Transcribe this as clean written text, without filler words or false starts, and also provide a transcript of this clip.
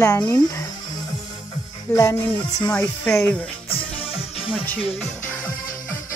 Linen. Linen, it's my favorite material.